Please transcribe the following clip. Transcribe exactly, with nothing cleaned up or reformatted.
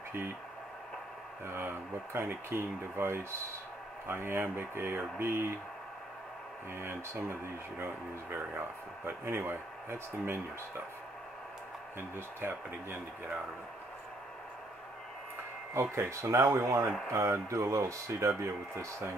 Repeat, uh, what kind of keying device, iambic A or B, and some of these you don't use very often. But anyway, that's the menu stuff. And just tap it again to get out of it. Okay, so now we want to uh, do a little C W with this thing.